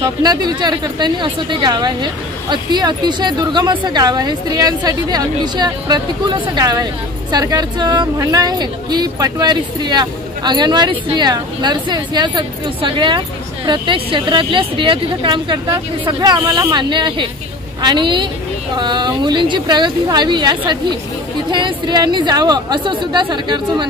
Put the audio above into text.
स्वप्नात विचार करताना असं ते गाव आहे. अतिशय दुर्गम असं गाव आहे. स्त्रियांसाठी ते अतिशय प्रतिकूल असं गाव आहे. सरकारचं म्हणणं आहे की पटवारी स्त्रिया, अंगणवाडी स्त्रिया, नर्सेस या सगळ्या प्रत्येक क्षेत्रातल्या स्त्रिया तिथं काम करतात, हे सगळं आम्हाला मान्य आहे. आणि मुलींची प्रगती व्हावी यासाठी तिथे स्त्रियांनी जावं असं सुद्धा सरकारचं म्हणणं.